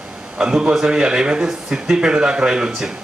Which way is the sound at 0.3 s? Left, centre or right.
Centre.